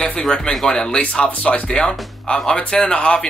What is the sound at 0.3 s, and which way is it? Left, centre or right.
Speech, centre.